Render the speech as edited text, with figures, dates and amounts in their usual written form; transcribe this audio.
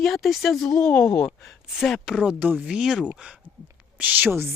Боятися злого. Це про довіру, що